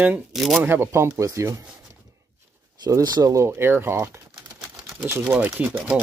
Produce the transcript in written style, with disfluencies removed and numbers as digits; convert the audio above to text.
And you want to have a pump with you. So this is a little Airhawk. This is what I keep at home.